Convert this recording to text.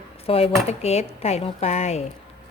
ซอยวอเตอร์เกสใส่ลงไป